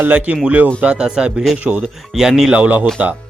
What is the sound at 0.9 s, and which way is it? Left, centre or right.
Speech, centre.